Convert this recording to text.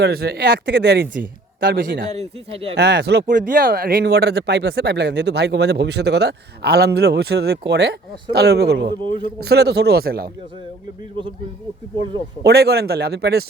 1 থেকে 1.5 ইঞ্চি, তার বেশি না। হ্যাঁ, স্লোপ করে দিয়ে রেইন ওয়াটার যে পাইপ আছে, পাইপ লাগান। যেহেতু ভাই কমায় ভবিষ্যতের কথা, আলহামদুলিল্লাহ ভবিষ্যতে যদি করে তাহলে উপরে করবো। সোলে তো ছোটো আছে লাউ। ঠিক আছে, ওগুলো 20 বছর অতি পরের অপশন। ওটাই করেন তাহলে আপনি প্যাডেল।